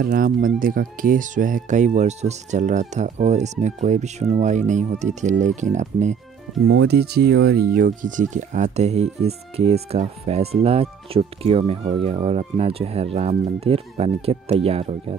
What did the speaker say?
राम मंदिर का केस जो है कई वर्षों से चल रहा था और इसमें कोई भी सुनवाई नहीं होती थी, लेकिन अपने मोदी जी और योगी जी के आते ही इस केस का फैसला चुटकियों में हो गया और अपना जो है राम मंदिर बन के तैयार हो गया।